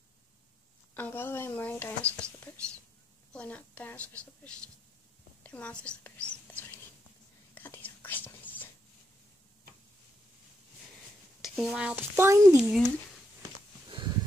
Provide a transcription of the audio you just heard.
Oh, by the way, I'm wearing dinosaur slippers. Well, not dinosaur slippers, just they're monster slippers. That's what I mean. Got these for Christmas. Took me a while to find these.